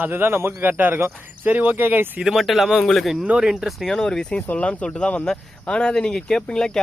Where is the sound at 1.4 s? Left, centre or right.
Right.